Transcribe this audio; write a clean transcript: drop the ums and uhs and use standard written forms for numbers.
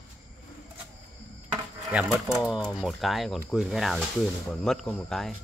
Em mất có một cái, còn quên cái nào thì quên, còn mất có một cái.